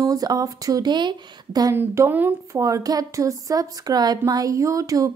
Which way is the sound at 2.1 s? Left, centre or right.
Right.